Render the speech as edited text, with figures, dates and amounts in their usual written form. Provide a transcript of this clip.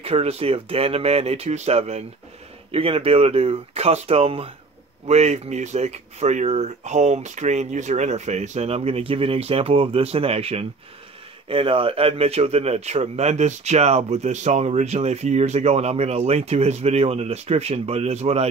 Courtesy of DanTheMan 827, you're going to be able to do custom wave music for your home screen user interface, and I'm going to give you an example of this in action. And Ed Mitchell did a tremendous job with this song originally a few years ago, and I'm going to link to his video in the description, but it is what I